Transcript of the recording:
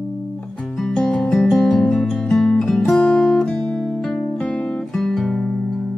(no speech)